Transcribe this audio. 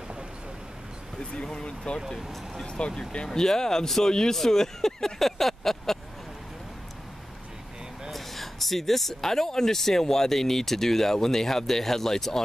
Is the only one to talk to. You just talk to your camera. Yeah, I'm so used to it. See, this, I don't understand why they need to do that when they have their headlights on.